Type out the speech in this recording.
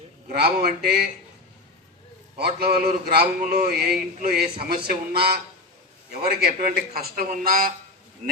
గ్రామం అంటే తోట్లవల్లూరు గ్రామంలో ఏ ఇంట్లో ఏ సమస్య ఉన్నా, ఎవరికి ఎటువంటి కష్టం ఉన్నా.